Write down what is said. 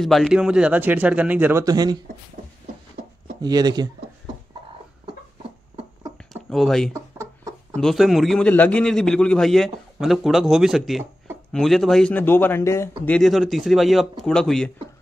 इस बाल्टी में मुझे ज़्यादा छेड़छाड़ करने की ज़रूरत तो है नहीं। ये देखिए, ओ भाई दोस्तों, ये मुर्गी मुझे लग ही नहीं थी बिल्कुल कि भाई ये मतलब कुड़क हो भी सकती है। मुझे तो भाई इसने 2 बार अंडे दे दिए थे और तीसरी बार ये अब कुड़क हुई है।